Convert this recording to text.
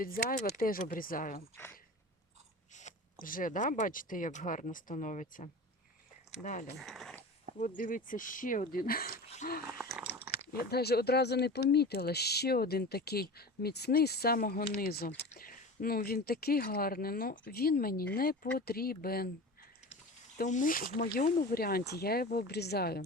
Зайве теж обрізаю. Вже, да, бачите, як гарно становиться. Далі. От дивіться, ще один. Я навіть одразу не помітила, ще один такий міцний з самого низу. Ну, він такий гарний, але він мені не потрібен. Тому в моєму варіанті я його обрізаю.